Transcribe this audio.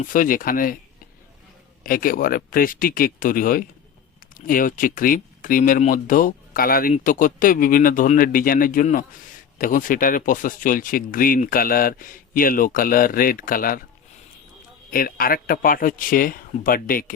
যেখানে একেবারে প্রেস্টি কেক তৈরি হয়। এ হচ্ছে ক্রিম, ক্রিমের মধ্যেও কালারিং তো করতে হয় বিভিন্ন ধরনের ডিজাইনের জন্য। দেখুন সেটার প্রসেস চলছে, green colour, yellow colour, red colour. এর আরেকটা পার্ট হচ্ছে বার্থডে কেক।